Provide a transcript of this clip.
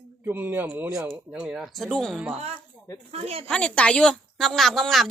จุ่มเนื้อหมูเนื้อหยังนี่นะ สะดุ้งบ่ ท่านนี่ตายอยู่งับงับงับงับ